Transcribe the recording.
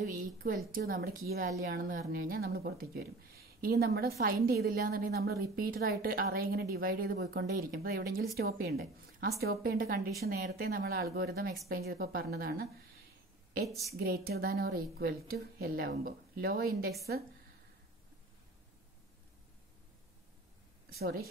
Equal to നമ്മുടെ key value ആണെന്ന് പറഞ്ഞു കഴിഞ്ഞാൽ നമ്മൾ പുറത്തേക്ക് വരും. ഇനി നമ്മൾ ഫൈൻഡ് ചെയ്തില്ല എന്നുണ്ടെങ്കിൽ നമ്മൾ റിപ്പീറ്റഡ് ആയിട്ട് അറേ ഇങ്ങനെ ഡിവൈഡ് ചെയ്ത് പോയിക്കൊണ്ടേയിരിക്കും. അപ്പോൾ എവിടെയെങ്കിലും സ്റ്റോപ്പ് ചെയ്യണ്ടേ? ആ സ്റ്റോപ്പ് ചെയ്യേണ്ട കണ്ടീഷൻ നേരത്തെ നമ്മൾ അൽഗോരിതം എക്സ്പ്ലെയിൻ ചെയ്തപ്പോൾ പറഞ്ഞതാണ്. H greater than or equal to L ആവുമ്പോൾ law index, sorry.